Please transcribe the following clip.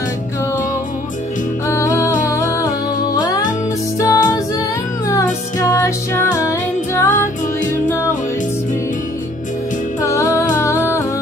Let go. Oh, and the stars in the sky shine dark, well, you know it's me. Oh.